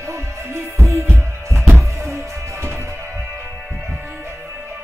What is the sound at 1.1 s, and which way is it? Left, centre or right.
Music, right.